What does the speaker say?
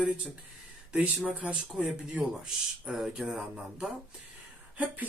İçin değişime karşı koyabiliyorlar genel anlamda. Hep.